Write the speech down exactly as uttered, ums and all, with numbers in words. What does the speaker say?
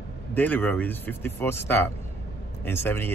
Deliveries, fifty-four stop and seventy-eight.